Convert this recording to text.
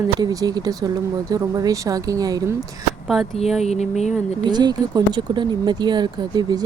வந்துட்டு விஜய் கிட்ட சொல்லும்போது ரொம்பவே ஷாக்கிங் ஆகிடும். பாத்தியா, இனிமே வந்துட்டு விஜய்க்கு கொஞ்சம் கூட நிம்மதியாக இருக்காது. விஜய்.